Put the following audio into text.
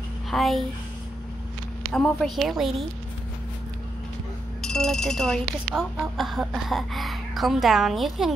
Hi. I'm over here, lady. Look the door. You just, oh. Calm down. You can.